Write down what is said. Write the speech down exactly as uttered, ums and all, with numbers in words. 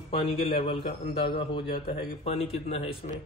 पानी के लेवल का अंदाज़ा हो जाता है कि पानी कितना है इसमें।